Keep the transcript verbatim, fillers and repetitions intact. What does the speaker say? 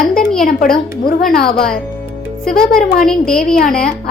கந்தன் எனப்படும் முருகன் ஆவார். சிவபெருமானின் தேவியான.